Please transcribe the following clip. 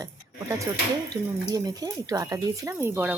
ওটা চটকে একটু নুন দিয়ে মেখে একটু আটা দিয়েছিলাম, এই বড়া।